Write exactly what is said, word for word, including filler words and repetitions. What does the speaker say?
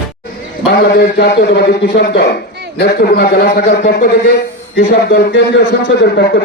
বাংলাদেশ জাতীয়তাবাদী কৃষক দল নেত্রকোনা জেলা শাখার পক্ষ থেকে, কৃষক দল কেন্দ্রীয় সংসদের পক্ষ।